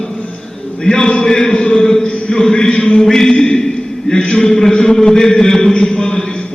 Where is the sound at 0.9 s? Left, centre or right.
Left.